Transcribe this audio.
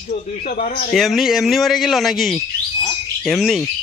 এমনি এমনি মরে গেল নাকি? এমনি।